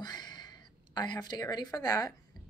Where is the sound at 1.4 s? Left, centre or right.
Left.